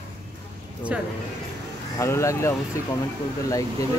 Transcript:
তো ভালো লাগলে অবশ্যই কমেন্ট করবে, লাইক দেবে।